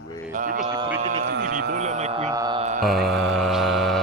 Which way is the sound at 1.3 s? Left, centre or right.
Right.